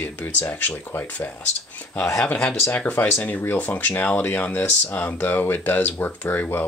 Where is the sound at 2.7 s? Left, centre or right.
Left.